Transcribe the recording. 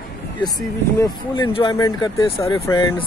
ये सी बीच में full enjoyment करते हैं सारे फ्रेंड्स।